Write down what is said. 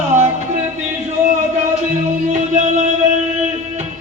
ಕೃತಿ ಶೋಕ ಬಿರುಮು ಜನಗಳು.